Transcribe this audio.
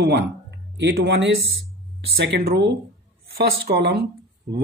1. 8 1 is second row, first column,